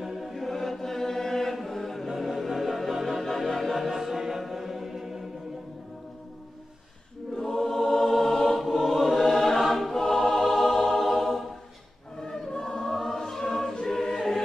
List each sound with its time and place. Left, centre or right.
0.0 s choir: centre
0.4 s choir: centre
1.6 s chant: centre
2.0 s music: centre
3.3 s choir: centre
3.9 s music: centre
7.3 s choir: centre
7.6 s music: centre
8.0 s choir: centre
12.2 s choir: centre
12.7 s choir: centre